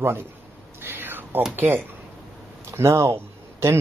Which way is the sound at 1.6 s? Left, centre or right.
Right.